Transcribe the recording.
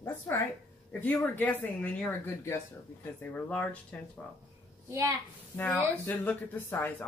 That's right. If you were guessing, then you're a good guesser because they were large 10, 12. Yeah. Now, look at the size.